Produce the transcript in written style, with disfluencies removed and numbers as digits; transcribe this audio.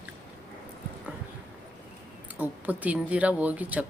ಉಪ್ಪು ತಿಂದಿರ ಹೋಗಿ ಚೆಕ್.